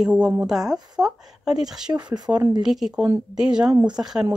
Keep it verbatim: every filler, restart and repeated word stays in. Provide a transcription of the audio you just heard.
هو مضاعف، غادي تخشيوه في الفرن اللي كيكون déjà مسخن.